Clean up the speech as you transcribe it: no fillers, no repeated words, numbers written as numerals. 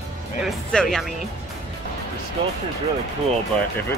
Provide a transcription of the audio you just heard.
It was so yummy. The sculpture's really cool, but if it